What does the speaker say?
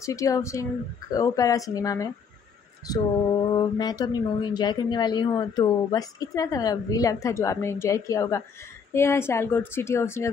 City housing opera cinema में। सो मैं तो अपनी मूवी एंजॉय करने वाली हूँ। तो बस इतना सा मेरा वीलॉग था जो आपने एंजॉय किया होगा। यह है सियालकोट सिटी हाउसिंग।